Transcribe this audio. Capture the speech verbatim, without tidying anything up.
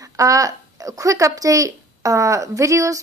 Uh, quick update, uh, videos.